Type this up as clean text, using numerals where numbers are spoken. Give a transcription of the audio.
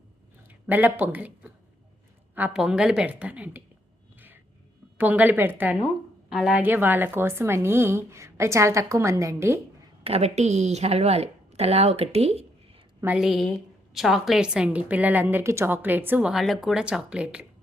బెల్లపు పొంగలి, ఆ పొంగలి పెడతానండి. పొంగలి పెడతాను. అలాగే వాళ్ళ కోసమని, అది చాలా తక్కువ మంది అండి కాబట్టి ఈ హల్వాలు తలా ఒకటి, మళ్ళీ చాక్లెట్స్ అండి, పిల్లలందరికీ చాక్లెట్స్, వాళ్ళకు కూడా చాక్లెట్లు.